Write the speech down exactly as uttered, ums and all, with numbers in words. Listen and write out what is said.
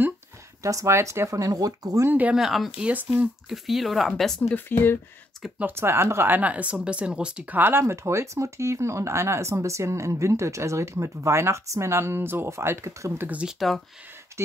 Das war jetzt der von den Rot-Grünen, der mir am ehesten gefiel oder am besten gefiel. Es gibt noch zwei andere. Einer ist so ein bisschen rustikaler mit Holzmotiven und einer ist so ein bisschen in Vintage, also richtig mit Weihnachtsmännern, so auf altgetrimmte Gesichter.